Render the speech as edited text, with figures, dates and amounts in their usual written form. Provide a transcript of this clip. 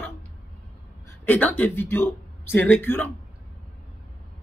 Et dans tes vidéos, c'est récurrent.